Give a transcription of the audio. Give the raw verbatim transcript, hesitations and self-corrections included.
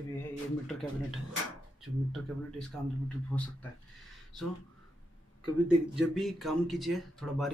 भी है, ये मीटर कैबिनेट है, जो मीटर कैबिनेट इसका अंदर भी ड्रिप हो सकता है। सो, कभी देख, जब भी काम कीजिए थोड़ा बारीक।